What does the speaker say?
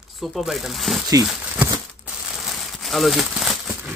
Super item. جی۔ آ لو جی۔